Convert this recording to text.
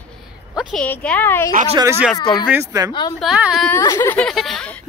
Okay, guys. Actually, she has convinced them. I'm back.